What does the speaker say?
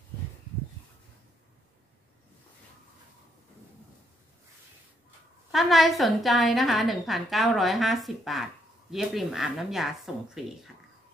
ท่านใดสนใจนะคะ 1,950 บาท เย็บริมอาบน้ำยาส่งฟรีค่ะ